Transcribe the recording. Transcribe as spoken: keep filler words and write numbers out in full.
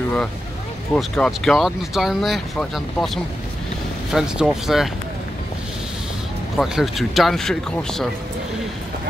Uh, Horse Guards Gardens down there, right down the bottom, fenced off there, quite close to Down Street, of course, so.